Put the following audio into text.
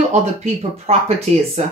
Other people properties.